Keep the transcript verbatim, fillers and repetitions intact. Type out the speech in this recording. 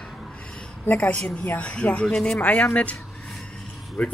Leckerchen hier. Ja, wir nehmen Eier mit.